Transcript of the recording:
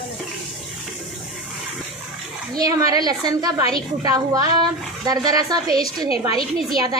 ये हमारा लहसुन का बारीक कुटा हुआ दरदरा सा पेस्ट है, बारीक नहीं ज़्यादा।